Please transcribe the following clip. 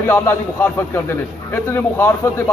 اللہ دی مخالفت کردے نیں۔ اتنی مخالفت دے۔